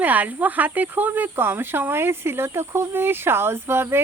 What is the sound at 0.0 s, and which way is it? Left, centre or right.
Speech, right.